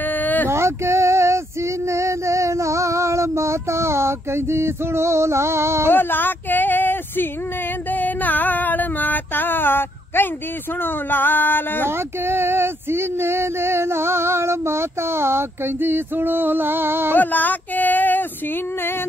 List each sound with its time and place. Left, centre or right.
0.1 s a sound: left
0.5 s female singing: right
5.9 s speech: left
7.9 s a sound: left
10.8 s speech: left
12.3 s male singing: right
17.1 s speech: left